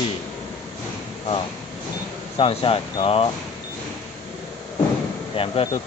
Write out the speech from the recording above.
啊，上下调，两个都。